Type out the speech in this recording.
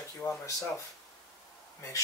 Check you out myself. Make